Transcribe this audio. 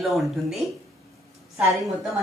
లో ఉంటుంది. శారీ మొత్తం.